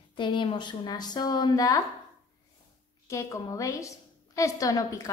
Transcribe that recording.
Tenemos una sonda que, como veis, esto no pica.